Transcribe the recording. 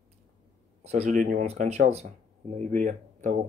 К сожалению, он скончался в ноябре того.